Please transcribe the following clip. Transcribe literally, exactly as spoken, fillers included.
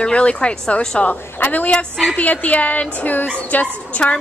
They're really quite social. And then we have Snoopy at the end, who's just charming.